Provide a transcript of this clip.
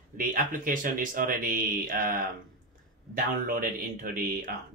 The application is already downloaded into the.